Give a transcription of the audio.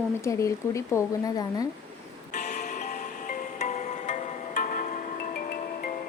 ഭൂമിക്കടിയിൽ കൂടി പോകുന്നതാണ്.